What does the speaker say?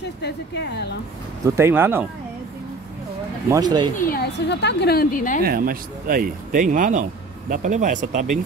Certeza que é ela. Tu tem lá, não? Ah, é, tem um senhor. Mostra aí. Pequenininha, essa já tá grande, né? É, mas aí, tem lá não? Dá pra levar, essa tá bem.